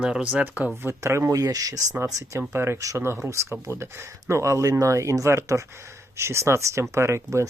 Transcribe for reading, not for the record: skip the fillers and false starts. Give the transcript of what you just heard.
Розетка витримує 16 ампер, якщо нагрузка буде. Ну, але на інвертор 16 ампер якби.